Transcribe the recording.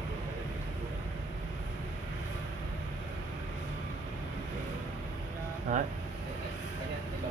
Đấy.